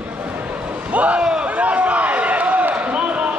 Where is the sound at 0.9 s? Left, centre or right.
Right.